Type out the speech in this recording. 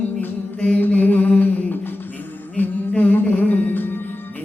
ನಿನ್ನಿಂದಲೇ, ನಿನ್ನಿಂದಲೇ.